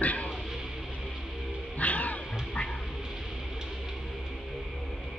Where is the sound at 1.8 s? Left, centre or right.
Left.